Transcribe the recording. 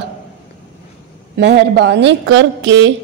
मेहरबानी करके।